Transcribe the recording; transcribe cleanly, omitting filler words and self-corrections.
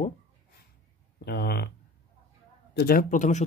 তো যাই হোক, প্রথমে।